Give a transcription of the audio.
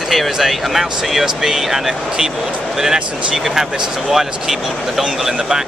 Here is a mouse, a USB and a keyboard, but in essence you could have this as a wireless keyboard with a dongle in the back.